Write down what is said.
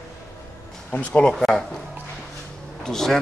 Vamos colocar 200.